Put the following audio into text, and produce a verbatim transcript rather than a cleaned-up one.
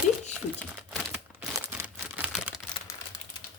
সুজি।